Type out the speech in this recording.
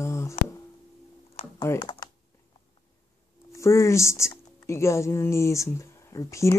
Off. Alright. First, you guys are gonna need some repeater.